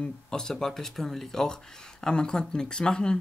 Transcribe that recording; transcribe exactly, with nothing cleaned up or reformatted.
Aus der Barclays Premier League auch. Aber man konnte nichts machen.